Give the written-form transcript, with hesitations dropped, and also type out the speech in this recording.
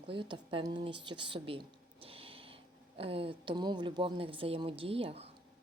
Та впевненістю в собі. Тому в любовних взаємодіях.